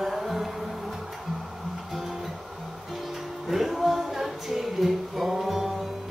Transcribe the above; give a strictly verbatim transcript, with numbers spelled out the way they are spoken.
หรือว่ารักที่ได้พบ